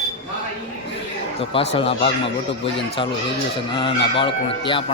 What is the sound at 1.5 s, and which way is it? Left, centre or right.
Speech, left.